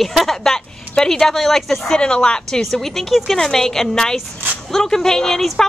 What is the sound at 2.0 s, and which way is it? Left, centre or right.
Speech, centre.